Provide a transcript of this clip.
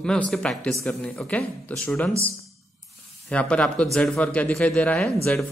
में उसके प्रैक्टिस करनी है। ओके, तो स्टूडेंट्स यहाँ पर आपको Z for क्या दिखाई दे रहा है? Z।